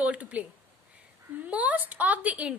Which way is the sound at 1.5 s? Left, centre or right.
Right.